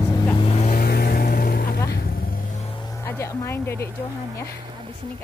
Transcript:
Suka apa? Ajak main Dedek Johan ya. Habis ini.